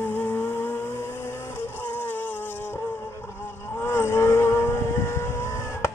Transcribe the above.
(no speech)